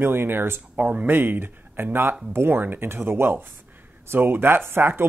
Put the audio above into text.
Millionaires are made and not born into the wealth. So that fact